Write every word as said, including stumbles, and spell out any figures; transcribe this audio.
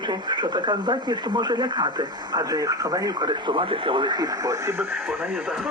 Що така здатність може лякати, адже якщо нею користуватися в лихий спосіб, вона є загрозою.